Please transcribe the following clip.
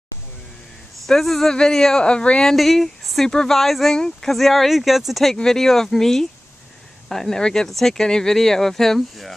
This is a video of Randy supervising, because he already gets to take video of me. I never get to take any video of him. Yeah.